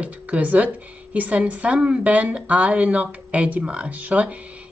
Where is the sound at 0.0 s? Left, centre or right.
Right.